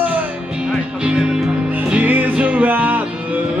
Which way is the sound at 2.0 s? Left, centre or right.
Right.